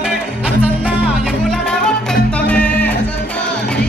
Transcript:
Lachanna ఎములడ వంపెత్తమే.